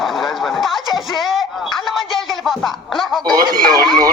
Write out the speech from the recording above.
కాల్చేసి అండమాన్ జైలుకి వెళ్ళిపోతా. నాకు.